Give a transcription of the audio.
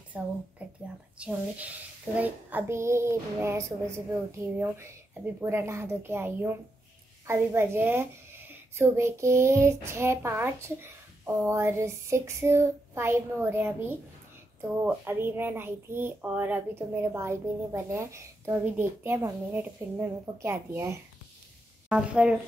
सब होप करती हूँ आप अच्छे होंगे। तो भाई अभी मैं सुबह सुबह उठी हुई हूँ, अभी पूरा नहा धो के आई हूँ। अभी बजे सुबह के 6:05 और 6:05 में हो रहे हैं अभी। तो अभी मैं नहाई थी और अभी तो मेरे बाल भी नहीं बने हैं। तो अभी देखते हैं मम्मी ने टिफ़िन में मेरे को क्या दिया है। यहाँ पर।